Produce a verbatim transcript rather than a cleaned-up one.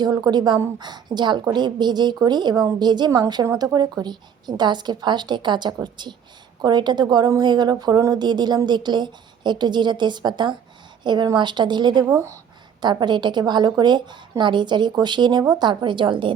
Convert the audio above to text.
ঝোল করি বা ঝাল করি, ভেজেই করি এবং ভেজে মাংসের মতো করে করি, কিন্তু আজকে ফার্স্টে কাঁচা করছি। কড়াইটা তো গরম হয়ে গেল, ফোড়নও দিয়ে দিলাম দেখলে একটু জিরা তেজপাতা। এবার মাছটা ঢেলে দেবো, তারপরে এটাকে ভালো করে নাড়িয়ে চাড়িয়ে কষিয়ে নেব, তারপরে জল দিয়ে।